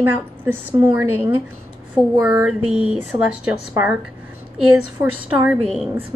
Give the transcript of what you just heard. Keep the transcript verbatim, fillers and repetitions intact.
Out this morning for the Celestial Spark is for star beings.